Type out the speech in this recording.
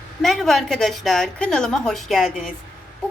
Merhaba arkadaşlar, kanalıma hoş geldiniz.